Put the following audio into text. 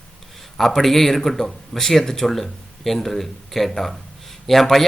அப்படியே இருக்கட்டும், விஷயத்தை சொல்லு என்று கேட்டான். என் பையன்.